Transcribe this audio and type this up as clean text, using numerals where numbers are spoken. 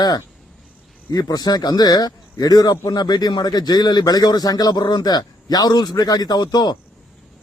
ಈ ಪ್ರಶ್ನೆ ಅಂದ್ರೆ ಯಡಿಯೂರಪ್ಪನ ಭೇಟಿ ಮಾಡಕ್ಕೆ ಜೈಲಲ್ಲಿ ಬೆಳಗ್ಗೆ ಅವರು ಸಾಯಂಕಾಲ ಬರೋರಂತೆ. ಯಾವ ರೂಲ್ಸ್ ಬ್ರೇಕ್ ಆಗಿತ್ತು ಅವತ್ತು?